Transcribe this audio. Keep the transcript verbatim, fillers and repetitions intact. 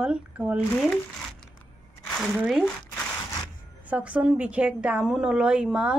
কলডিল, কুন্দুৰি। চাওকচোন, বিশেষ দামো নলয় ইমান।